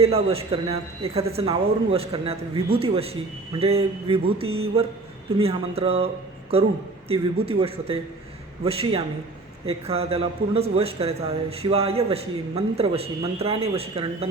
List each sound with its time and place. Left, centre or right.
0.0 s a man's voice: right
4.4 s mantra: right
5.4 s a man's voice: right